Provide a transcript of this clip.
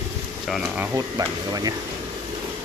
Cho nó hút bẩn các bác nhé.